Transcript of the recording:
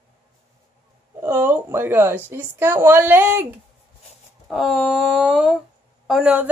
Oh my gosh, he's got one leg. Oh, oh no.